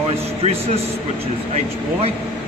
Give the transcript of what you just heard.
Hysteresis, which is HY.